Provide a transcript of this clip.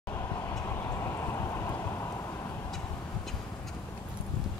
(no speech)